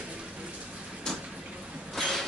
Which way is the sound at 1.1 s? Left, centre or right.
Centre.